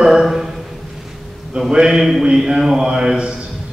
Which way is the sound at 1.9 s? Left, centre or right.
Centre.